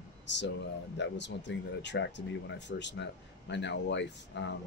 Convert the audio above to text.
So that was one thing that attracted me when I first met my now wife.